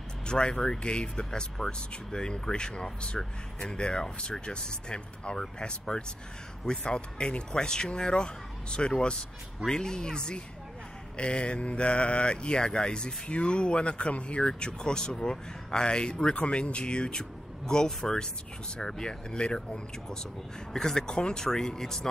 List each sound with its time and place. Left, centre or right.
0.3 s speech: left